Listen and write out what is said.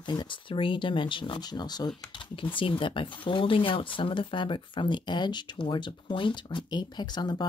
That's three-dimensional. So you can see that by folding out some of the fabric from the edge towards a point or an apex on the bottom.